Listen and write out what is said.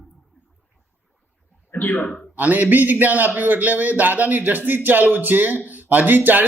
અને એ બી જ જ્ઞાન આપ્યું, એટલે હવે દાદાની દ્રષ્ટિ જ ચાલુ છે હજી.